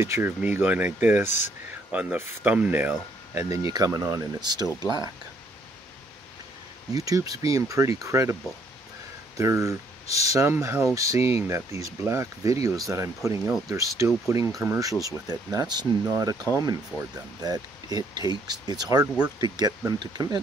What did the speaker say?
Picture of me going like this on the thumbnail, and then you coming on and it's still black. YouTube's being pretty credible. They're somehow seeing that these black videos that I'm putting out, they're still putting commercials with it, and that's not a common for them. That it's hard work to get them to commit.